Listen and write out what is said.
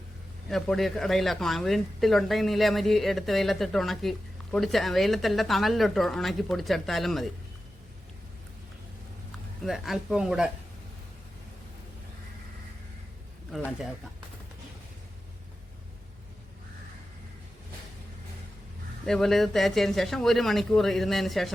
പൊടി കടയിലൊക്കെ വാങ്ങാം. വീട്ടിലുണ്ടെങ്കിൽ നീലമരി എടുത്ത് വെയിലത്തിട്ട് ഉണക്കി പൊടിച്ച, വെയിലത്തല്ല തണലിലിട്ട് ഉണക്കി പൊടിച്ചെടുത്താലും മതി. ഇത് അല്പവും കൂടെ വെള്ളം ചേർക്കാം. ഇതേപോലെ ഇത് തേച്ചതിന് ശേഷം 1 മണിക്കൂർ ഇരുന്നതിന് ശേഷം.